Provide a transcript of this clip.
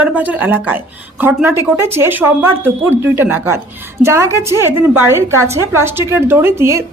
বাজার এলাকায়। ঘটনাটি ঘটেছে সোমবার দুপুর 2টা নাগাদ। জানা গেছে, এদিন বাড়ির কাছে প্লাস্টিকের দড়ি দিয়ে